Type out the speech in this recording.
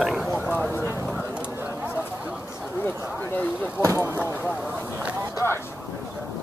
You just work on them all the time.